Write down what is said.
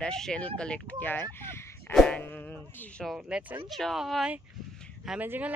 Shell collect किया है। And so let's enjoy.